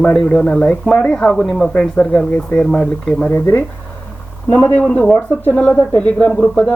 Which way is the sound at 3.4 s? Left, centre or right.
Left.